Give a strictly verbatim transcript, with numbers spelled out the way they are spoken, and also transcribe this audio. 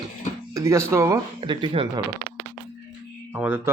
এদিকে আসতো বাবা, এটা একটু এখানে ধরো। আমাদের তো।